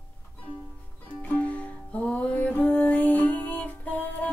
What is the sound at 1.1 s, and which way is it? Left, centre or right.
Music, centre.